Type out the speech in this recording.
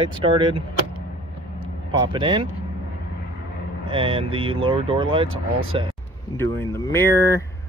Light started, pop it in, and the lower door light's all set. Doing the mirror.